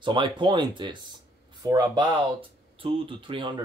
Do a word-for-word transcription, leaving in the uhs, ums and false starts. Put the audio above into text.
So my point is, for about two to three hundred.